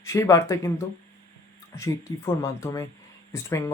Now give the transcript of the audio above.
সেই বার্তা কিন্তু সেই টিফোর মাধ্যমে ইস্টবেঙ্গল।